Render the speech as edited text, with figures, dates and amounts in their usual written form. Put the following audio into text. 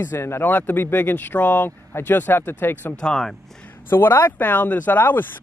I don't have to be big and strong. I just have to take some time. So what I found is that I was